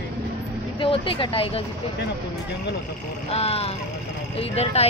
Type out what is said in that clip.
इथे होते का टायगर इथे? ना, पूर्वी जंगल होतं पूर्ण. हाँ, तो इधर.